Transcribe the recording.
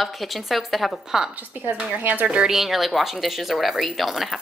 Kitchen soaps that have a pump, just because when your hands are dirty and you're like washing dishes or whatever, you don't want to have